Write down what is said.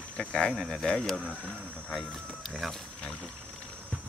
Cái cải này là để vô là cũng là thầy. Thầy không? Thầy luôn.